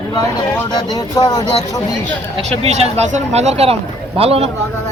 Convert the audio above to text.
বড়টা 150 আর ওইটা 120। 120। আজ বাজার কারাম ভালো না?